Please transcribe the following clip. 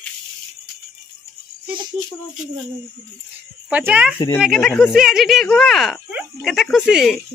ପଚା, ତୁମେ କେତେ ଖୁସି ଆଜି ଟିକେ କୁହ, କେତେ ଖୁସି?